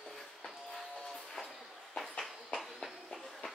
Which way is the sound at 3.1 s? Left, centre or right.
Centre.